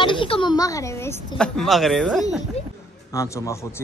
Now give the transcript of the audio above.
Parece como Magreb este. المغرب. ها أنتم اخوتي.